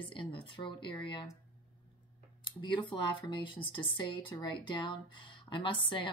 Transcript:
In the throat area. Beautiful affirmations to say, to write down. I must say,